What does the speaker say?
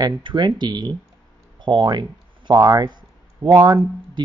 and 20.51